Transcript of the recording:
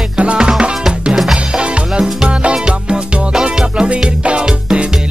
Jalao. Vayan alzando las manos, vamos todos a aplaudir, que a ustedes.